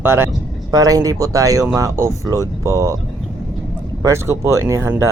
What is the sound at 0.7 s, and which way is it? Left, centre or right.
Speech, right.